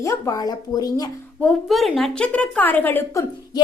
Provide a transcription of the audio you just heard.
வாழ போறீங்க. ஒவ்வொரு நட்சத்திரக்காரர்களுக்கும்.